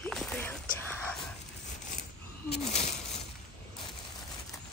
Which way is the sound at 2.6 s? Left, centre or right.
Left.